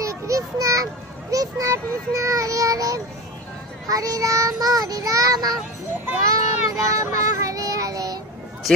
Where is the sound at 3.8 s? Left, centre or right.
Right.